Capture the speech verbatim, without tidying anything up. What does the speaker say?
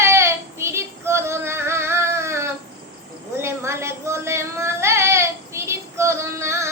পীড়িত করো না, গোলে মালে গোলে মালে পীড়িত করো না।